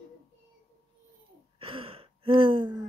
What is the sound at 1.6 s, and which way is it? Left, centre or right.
Gasp, centre.